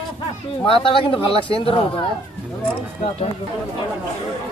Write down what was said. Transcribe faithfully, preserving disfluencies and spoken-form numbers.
মাথাটা কিন্তু ভালো লাগছে ইন্দুরের মতো।